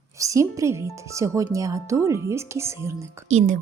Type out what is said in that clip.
Всім привіт! Сьогодні я готую львівський сирник. І не